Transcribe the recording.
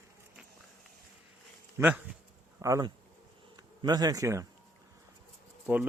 Me, alyň. Me seňkinem. Boldy.